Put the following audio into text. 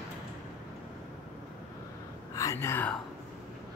I know.